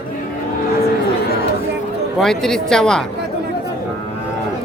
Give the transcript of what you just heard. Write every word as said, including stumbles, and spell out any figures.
পঁয়ত্রিশ চাওয়া।